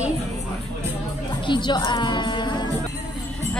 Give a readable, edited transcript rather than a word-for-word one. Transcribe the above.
Lucky jo ah.